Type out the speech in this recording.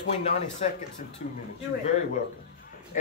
Between 90 seconds and 2 minutes. You're very welcome.